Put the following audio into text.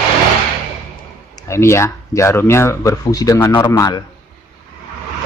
Nah, ini ya, jarumnya berfungsi dengan normal.